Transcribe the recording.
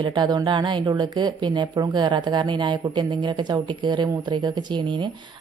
കേട്ടോ. അതുകൊണ്ടാണ് അതിന്റെ ഉള്ളിലേക്ക് പിന്നെ എപ്പോഴും കയറാത്ത. കാരണം ഇനായക്കുട്ടി എന്തെങ്കിലുമൊക്കെ ചവിട്ടി കയറി മൂത്രയ്ക്കൊക്കെ ചെയ്യണീന്.